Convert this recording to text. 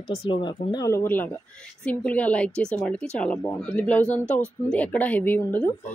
పర్పస్లో కాకుండా all over లాగా సింపుల్గా లైక్ చేసే వాళ్ళకి చాలా బాగుంటుంది. బ్లౌజ్ అంతా వస్తుంది, ఎక్కడ హెవీ ఉండదు.